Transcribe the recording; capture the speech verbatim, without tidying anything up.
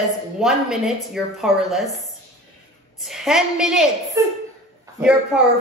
One minute, you're powerless. Ten minutes, you're powerful.